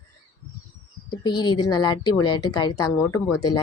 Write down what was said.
ഇപ്പോൾ ഈ രീതിയിൽ നല്ല അടിപൊളിയായിട്ട് കഴുത്ത് അങ്ങോട്ടും പോകത്തില്ല.